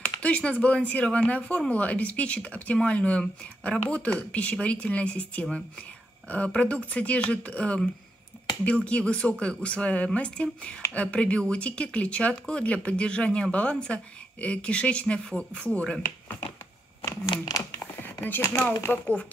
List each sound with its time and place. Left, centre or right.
0.2 s speech: left
8.8 s speech: left
17.0 s speech: left
17.9 s a sound: left
18.9 s speech: left